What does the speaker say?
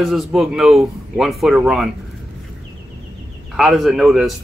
Does this book know 1 foot of run? How does it know this?